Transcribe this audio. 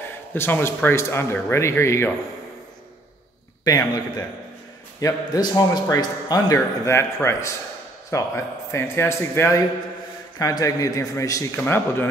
This home is priced under. Ready? Here you go. Bam, look at that. Yep, this home is priced under that price. So, fantastic value. Contact me at the information sheet coming up. We'll do